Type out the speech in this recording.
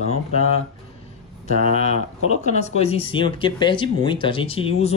Pra tá colocando as coisas em cima, porque perde muito. A gente usa.